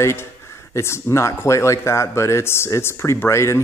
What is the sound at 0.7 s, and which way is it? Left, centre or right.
Speech, left.